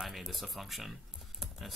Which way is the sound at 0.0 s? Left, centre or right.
Centre.